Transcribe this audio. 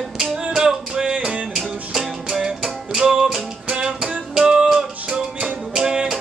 Good old way, and who shall wear the robe and crown? Good Lord, show me the way.